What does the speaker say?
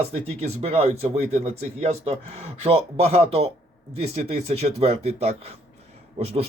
Тільки збираються вийти на цих, ясно, що багато 234 так.